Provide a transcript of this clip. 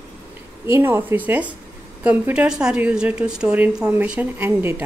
In offices, computers are used to store information and data.